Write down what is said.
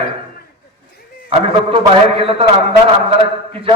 आम्ही बघतो, बाहेर गेलं तर आमदार आमदारकीच्या.